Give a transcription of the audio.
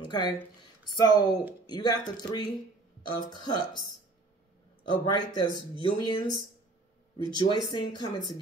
Okay, so you got the Three of Cups. All right, there's unions, rejoicing, coming together.